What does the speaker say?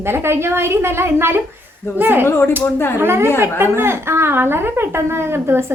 ഇന്നലെ കഴിഞ്ഞ മാതിരി എന്നല്ല, എന്നാലും ദിവസങ്ങൾ ഓടിപ്പോണ്ട്. വളരെ പെട്ടെന്ന് ദിവസം.